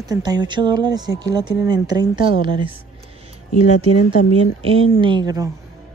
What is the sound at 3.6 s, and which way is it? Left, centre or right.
Speech, left.